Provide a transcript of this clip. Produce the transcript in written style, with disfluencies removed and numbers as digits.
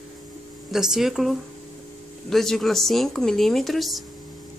Do círculo, 2,5 milímetros.